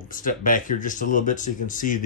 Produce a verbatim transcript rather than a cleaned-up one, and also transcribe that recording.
Step back here just a little bit so you can see the